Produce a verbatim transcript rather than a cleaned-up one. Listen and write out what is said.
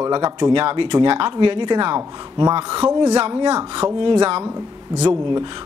Là gặp chủ nhà, bị chủ nhà át vía như thế nào mà không dám nhá, không dám dùng.